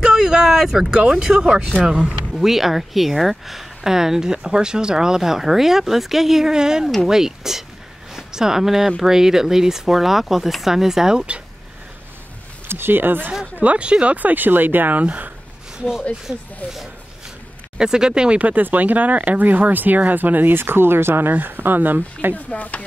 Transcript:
Go, you guys, we're going to a horse show. We are here, and horse shows are all about hurry up, let's get here and wait. So I'm gonna braid Lady's forelock while the sun is out. She is, look, she looks like she laid down. Well, it's because the hay bale. It's a good thing we put this blanket on her. Every horse here has one of these coolers on them.